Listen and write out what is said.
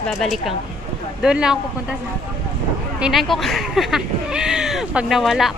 Babalikan ko. Doon lang ako pupunta sa... Tingnan ko pag nawala.